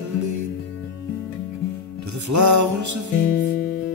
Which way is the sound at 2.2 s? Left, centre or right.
Right.